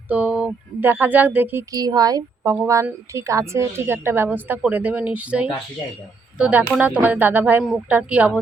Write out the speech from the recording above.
তো দেখা যাক, দেখি কি হয়। ভগবান ঠিক আছে, ঠিক একটা ব্যবস্থা করে দেবে নিশ্চয়ই। তো দেখো না তোমাদের দাদা ভাইয়ের মুখটার কি অবস্থা।